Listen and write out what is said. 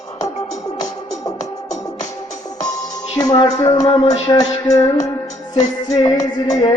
Şımartılmamış aşkın sessizliğe.